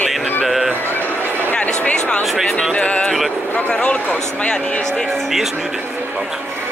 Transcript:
Alleen in de Ja, de Space Mountain en Space Mountain de natuurlijk. Rock and Roller Coaster. Maar ja, die is dicht. Die is nu dicht, klopt.